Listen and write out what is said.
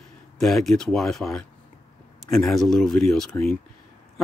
that gets Wi-Fi and has a little video screen. I